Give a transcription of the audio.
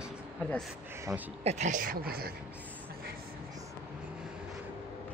ありがとうございます。楽しい。楽しい。